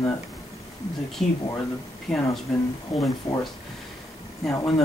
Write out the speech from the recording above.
The keyboard, the piano's been holding forth. Now, when the